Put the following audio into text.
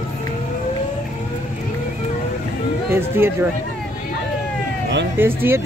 Here's Deirdre. Huh? There's Deirdre.